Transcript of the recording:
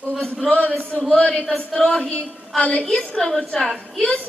У вас брови суворі та строгі, але іскра в очах і.